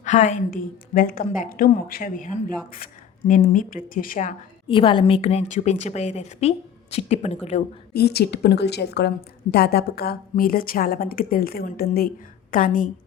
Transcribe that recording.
Hi అండి, welcome back to Moksha Vihaan blogs. నేను మీ ప్రత్యూష. ఇవాళ మీకు నేను చూపించబోయే రెసిపీ చిట్టి పునుగులు. ఈ చిట్టి పునుగులు చేసుకోవడం దాదాపుగా మీలో చాలామందికి తెలిసే ఉంటుంది. కానీ